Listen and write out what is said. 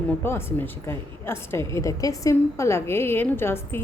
Tomato, ಹಸಿಮೆಣ್ಸಿನ್ಕಾಯಿ ಅಷ್ಟೇ. ಇದಕ್ಕೆ ಸಿಂಪಲಾಗಿ ಏನು ಜಾಸ್ತಿ.